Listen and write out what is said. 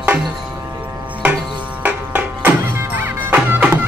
(no speech)